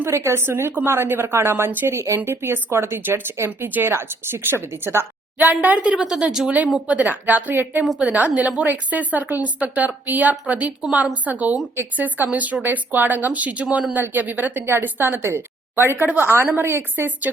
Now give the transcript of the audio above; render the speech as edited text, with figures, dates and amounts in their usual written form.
പുരയ്ക്കൽ സുനിൽകുമാർ എന്നിവർക്കാണ് മഞ്ചേരി NDPS കോടതി judge MP Jayaraj ശിക്ഷ വിധിച്ചത്. 2021 ജൂലൈ 30-ന് രാത്രി 8:30-ന് Nilambur excise circle inspector PR Pradeep കുമാറും സംഘവും എക്സൈസ് കമ്മീഷണറുടെ സ്ക്വാഡ് അംഗം ഷിജുമോനും നൽകിയ വിവരത്തിന്റെ അടിസ്ഥാനത്തിൽ വഴിക്കടവ് ആനമറി എക്സൈസ് ചെക്ക്